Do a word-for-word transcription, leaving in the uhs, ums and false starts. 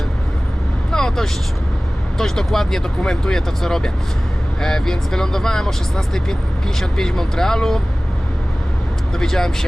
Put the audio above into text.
No, dość, dość dokładnie dokumentuję to, co robię. E, więc wylądowałem o szesnastej pięćdziesiąt pięć w Montrealu. Dowiedziałem się.